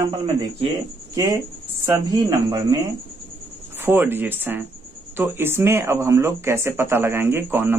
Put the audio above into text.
Example में देखिए कि सभी नंबर में 4 डिजिट्स हैं, तो इसमें अब हम लोग कैसे पता लगाएंगे कौन।